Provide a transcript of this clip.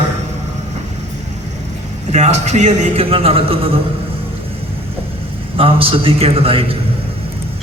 രാഷ്ട്രീയ നീക്കങ്ങൾ നടക്കുന്നതും നാം ശ്രദ്ധിക്കേണ്ടതായിട്ടുണ്ട്.